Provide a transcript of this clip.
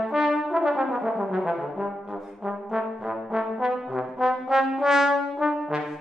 (no speech)